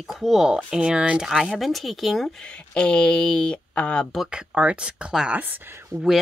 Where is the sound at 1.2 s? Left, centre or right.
Centre.